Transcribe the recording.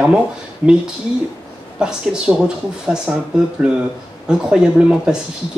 Mais qui, parce qu'elle se retrouve face à un peuple incroyablement pacifique.